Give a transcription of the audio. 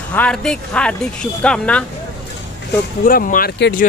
हार्दिक हार्दिक शुभकामना। तो पूरा मार्केट जो